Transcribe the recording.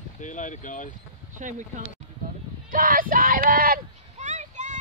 See you later, guys. Shame we can't. Go, Simon!